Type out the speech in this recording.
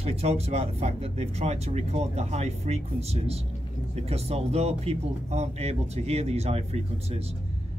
Talks about the fact that they've tried to record the high frequencies because although people aren't able to hear these high frequencies,